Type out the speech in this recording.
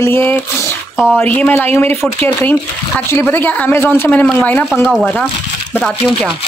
लिए। और ये मैं लाई हूँ मेरी foot care cream. Actually पता है क्या, अमेज़ोन से मैंने मंगवाई ना, पंगा हुआ था, बताती हूँ क्या।